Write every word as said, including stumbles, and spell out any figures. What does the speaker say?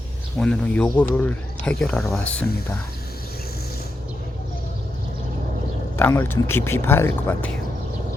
오늘은 요거를 해결하러 왔습니다. 땅을 좀 깊이 파야 될 것 같아요.